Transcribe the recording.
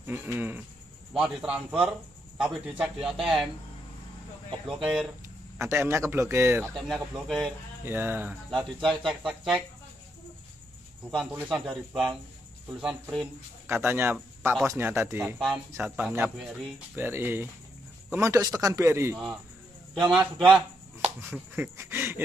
Mau ditransfer, tapi dicek di ATM, keblokir. ATM-nya keblokir. ATM-nya keblokir. Ya. Lah dicek, cek, cek, cek. Bukan tulisan dari bank, tulisan print. Katanya Pak Posnya tadi. Satpam. Satpamnya BRI. BRI. Kemang dok tekan BRI. Nah, udah Mas, udah.